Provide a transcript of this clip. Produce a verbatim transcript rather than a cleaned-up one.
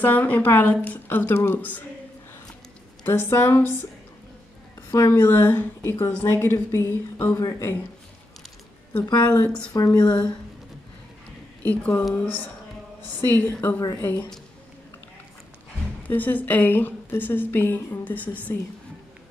Sum and product of the roots. The sums formula equals negative b over a. The products formula equals c over a. This is A, this is B, and this is C.